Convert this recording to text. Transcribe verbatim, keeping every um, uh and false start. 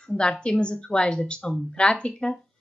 Aprofundar temas atuais da questão democrática.